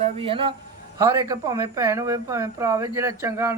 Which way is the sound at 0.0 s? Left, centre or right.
Centre.